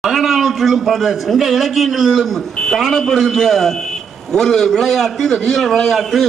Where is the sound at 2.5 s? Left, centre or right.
Centre.